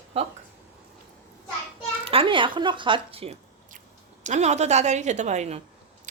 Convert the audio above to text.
হোক। আমি এখনো খাচ্ছি, আমি অত তাড়াতাড়ি খেতে পারি না।